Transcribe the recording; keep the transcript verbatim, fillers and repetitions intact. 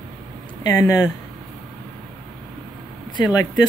And uh, see, like this.